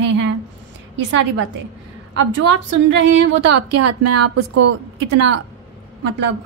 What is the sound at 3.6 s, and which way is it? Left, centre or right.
Speech, right.